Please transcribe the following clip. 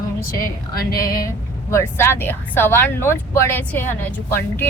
છે અને વરસાદ સવારનો જ પડે છે અને હજુ કન્ટિન્યુ.